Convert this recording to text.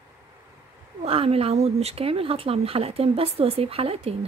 واعمل عمود مش كامل. هطلع من حلقتين بس واسيب حلقتين.